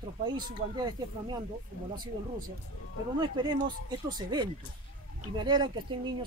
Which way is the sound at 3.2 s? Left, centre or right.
Centre.